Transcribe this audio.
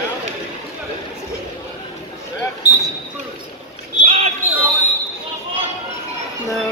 No.